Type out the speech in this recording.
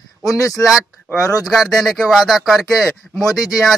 19 लाख रोजगार देने के वादा करके मोदी जी यहाँ।